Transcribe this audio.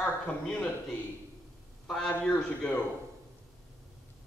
Our community 5 years ago.